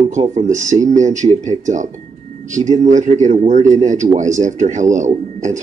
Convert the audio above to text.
Call from the same man she had picked up. He didn't let her get a word in edgewise after hello, and